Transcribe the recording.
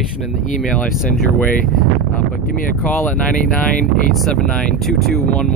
In the email I send your way. But give me a call at 989-879-2211.